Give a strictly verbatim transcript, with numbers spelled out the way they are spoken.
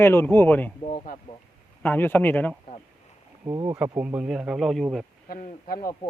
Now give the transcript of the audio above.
เคยหล่นคู่บ่นี่ บ่ครับบ่ น้ำอยู่ซ้ำนี่แหละเนาะ ครับ โอ้ครับผมเบิ่งนี่นะครับ เราอยู่แบบ คันคันว่าพวก